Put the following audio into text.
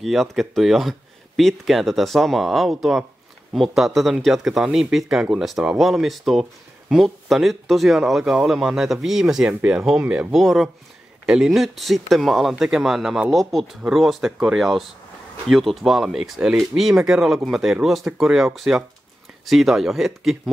Jatkettu jo pitkään tätä samaa autoa, mutta tätä nyt jatketaan niin pitkään, kunnes tämä valmistuu. Mutta nyt tosiaan alkaa olemaan näitä viimeisimpien hommien vuoro. Eli nyt sitten mä alan tekemään nämä loput ruostekorjausjutut valmiiksi. Eli viime kerralla kun mä tein ruostekorjauksia, siitä on jo hetki.